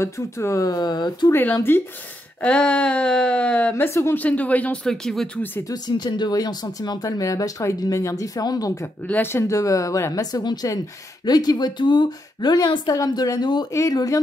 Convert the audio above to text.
Tous les lundis. Ma seconde chaîne de voyance, L'œil qui voit tout, c'est aussi une chaîne de voyance sentimentale, mais là-bas je travaille d'une manière différente. Donc la chaîne de voilà, ma seconde chaîne, L'œil qui voit tout, le lien Instagram de l'anneau et le lien.